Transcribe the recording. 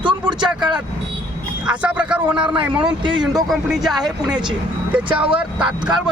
इथून पुढच्या काळात असा प्रकार होणार नाही म्हणून ती इंडो कंपनी जी आहे पुण्याची, त्याच्यावर तात्काळ.